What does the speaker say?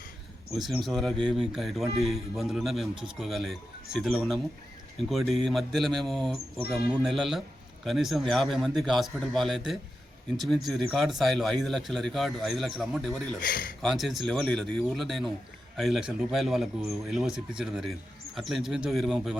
ముస్లిం సోదరులకు ఏమి ఇంకా ఎటువంటి ఇబ్బందులు ఉన్నా మేము చూసుకోగలే స్థితిలో ఉన్నాము. ఇంకోటి, ఈ మధ్యలో మేము ఒక 3 నెలల్లో కనీసం 50 మందికి హాస్పిటల్ పాలైతే ఇంచుమించు రికార్డు స్థాయిలో 5 లక్షల రికార్డు, 5 లక్షల అమౌంట్ ఎవరు ఇవ్వలేరు, కాన్స్టిట్యున్సీ లెవెల్ ఇవ్వలేరు. ఈ ఊర్లో నేను 5 లక్షల రూపాయలు వాళ్ళకు ఎల్ఓసి ఇప్పించడం జరిగింది. అట్లా ఇంచుమించు 20-30.